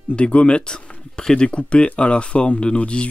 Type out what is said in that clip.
Des gommettes prédécoupées à la forme de nos 18